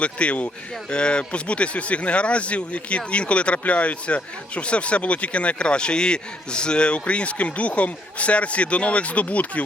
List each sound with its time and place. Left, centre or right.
0.0 s speech: left